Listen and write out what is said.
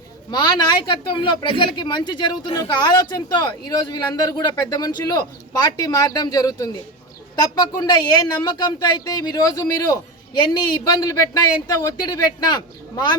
మా నాయకత్వంలో ప్రజలకి మంచి జరుగుతున్న ఒక ఆలోచనతో ఈరోజు వీళ్ళందరూ కూడా పెద్ద మనుషులు పార్టీ మారడం జరుగుతుంది. తప్పకుండా ఏ నమ్మకంతో అయితే ఈరోజు మీరు ఎన్ని ఇబ్బందులు పెట్టినా, ఎంత ఒత్తిడి పెట్టినా మా